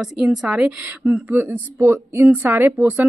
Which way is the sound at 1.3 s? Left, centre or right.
Right.